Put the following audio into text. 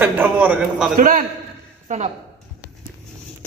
Student, stand up.